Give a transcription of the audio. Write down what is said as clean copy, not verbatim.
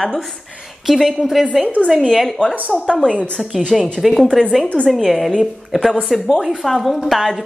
Que vem com 300 ml, olha só o tamanho disso aqui, gente, vem com 300 ml, é pra você borrifar à vontade.